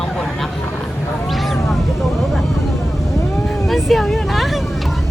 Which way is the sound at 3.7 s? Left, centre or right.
Centre.